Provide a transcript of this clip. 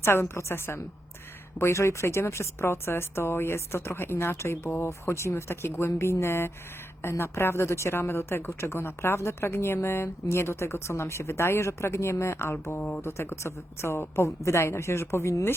Całym procesem. Bo jeżeli przejdziemy przez proces, to jest to trochę inaczej, bo wchodzimy w takie głębiny, naprawdę docieramy do tego, czego naprawdę pragniemy, nie do tego, co nam się wydaje, że pragniemy, albo do tego, co wydaje nam się, że powinnyśmy.